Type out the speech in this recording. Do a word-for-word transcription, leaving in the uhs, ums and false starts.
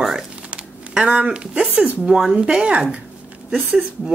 It. And I'm, this is one bag. This is